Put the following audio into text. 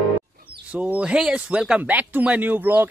So hey guys, welcome back to my new vlog.